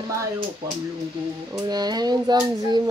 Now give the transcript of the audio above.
Mayo kwa Mulungu. Unahendza muzima.